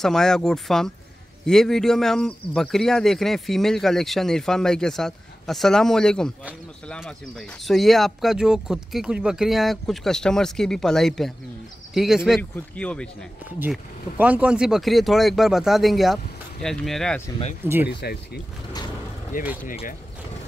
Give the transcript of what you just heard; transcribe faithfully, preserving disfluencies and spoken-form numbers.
समाया goat farm. ये video में हम बकरियां देख रहे हैं, फीमेल कलेक्शन इरफान भाई के साथ। अस्सलाम वालेकुम। वालेकुम अस्सलाम आसिम भाई। सो ये आपका जो खुद की कुछ बकरियां हैं, कुछ कस्टमर्स की भी पलाई पे हैं, ठीक है। इसमें खुद की वो बेचना है जी। तो कौन कौन सी बकरी है थोड़ा एक बार बता देंगे आप? ये अजमेरा है आसिम भाई, जी। बड़ी साइज़ की, ये बेचने का है।